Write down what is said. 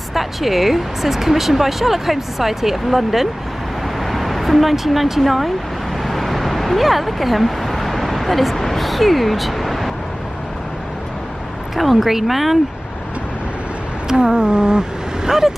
Statue says commissioned by Sherlock Holmes Society of London from 1999. And yeah, look at him. That is huge. Come on, green man. Oh, how did